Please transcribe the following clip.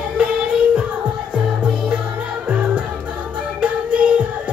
Let it go, watch out, we on a roll. Pump, pump, pump, pump it up.